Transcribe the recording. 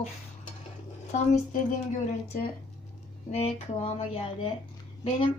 Of, tam istediğim görüntü ve kıvama geldi. Benim.